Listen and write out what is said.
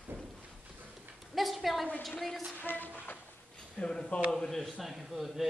Mr. Billy, would you lead us in prayer? Heavenly Father, we just thank you for the day.